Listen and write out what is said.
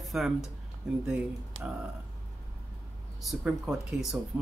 Affirmed in the Supreme Court case of